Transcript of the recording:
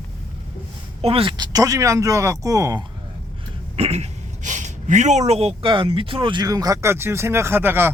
오면서 조짐이 안 좋아갖고 위로 올라올까 밑으로 지금 갈까 지금 생각하다가.